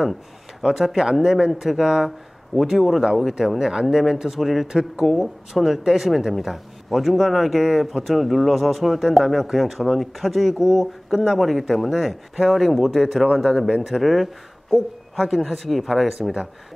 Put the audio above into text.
어차피 안내 멘트가 오디오로 나오기 때문에 안내 멘트 소리를 듣고 손을 떼시면 됩니다. 어중간하게 버튼을 눌러서 손을 뗀다면 그냥 전원이 켜지고 끝나버리기 때문에 페어링 모드에 들어간다는 멘트를 꼭 확인하시기 바라겠습니다.